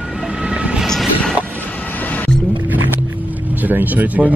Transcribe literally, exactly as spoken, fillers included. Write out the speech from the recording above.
Ich hätte eigentlich heute.